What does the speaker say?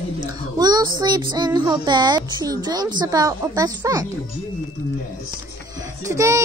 Willow sleeps in her bed. She dreams about her best friend. Today.